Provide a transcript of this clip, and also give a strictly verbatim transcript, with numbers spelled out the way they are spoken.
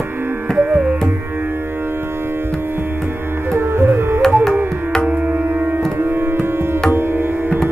(no speech)